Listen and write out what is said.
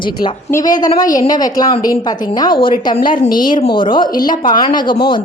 செஞ்சுக்கலாம். நிவேதனமாக என்ன வைக்கலாம் அப்படின்னு பார்த்தீங்கன்னா, ஒரு டம்ளர் நீர் மோரோ இல்லை பானகமோ.